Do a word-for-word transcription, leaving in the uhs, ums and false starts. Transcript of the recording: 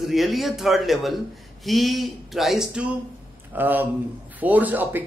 Really a third level. He tries to um, forge a picture.